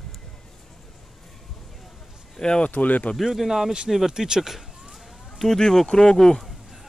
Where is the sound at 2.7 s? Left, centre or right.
Left.